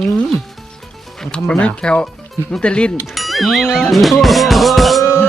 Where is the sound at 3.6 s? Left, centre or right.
Centre.